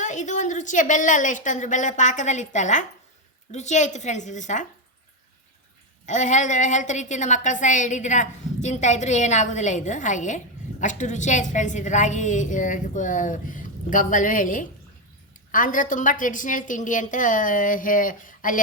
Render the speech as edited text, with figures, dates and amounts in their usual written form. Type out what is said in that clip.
ಇದು ಒಂದು ರುಚಿಯ ಬೆಲ್ಲ ಅಲ್ಲ, ಎಷ್ಟಂದ್ರೆ ಬೆಲ್ಲ ಪಾಕದಲ್ಲಿ ಇತ್ತಲ್ಲ, ರುಚಿ ಆಯಿತು ಫ್ರೆಂಡ್ಸ್. ಇದು ಸಹ ಹೆಲ್ತ್ ರೀತಿಯಿಂದ ಮಕ್ಕಳು ಸಹ ಇಡೀ ದಿನ ತಿಂತಾಯಿದ್ರು ಏನಾಗೋದಿಲ್ಲ ಇದು. ಹಾಗೆ ಅಷ್ಟು ರುಚಿ ಆಯ್ತು ಫ್ರೆಂಡ್ಸ್ ಇದು ರಾಗಿ ಗವ್ವಲು ಹೇಳಿ. ಆಂಧ್ರ ತುಂಬ ಟ್ರೆಡಿಷನಲ್ ತಿಂಡಿ ಅಂತ ಅಲ್ಲಿ.